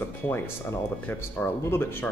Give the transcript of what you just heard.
The points on all the pips are a little bit sharp.